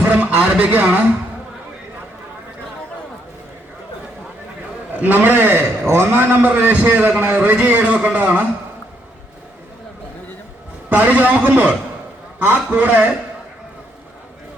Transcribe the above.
മത്സരം ആരംഭിക്കുകയാണ്. നമ്മുടെ ഒന്നാം നമ്പർ രജിസ്റ്റർ ചെയ്തേക്കണ റെജി ഈട് വെക്കേണ്ടതാണ്. തടി ചുമക്കുമ്പോൾ ആ കൂടെ.